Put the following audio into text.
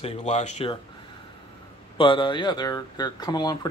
Last year. But yeah, they're coming along pretty.